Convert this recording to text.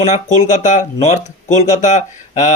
Kolkata, north Kolkata.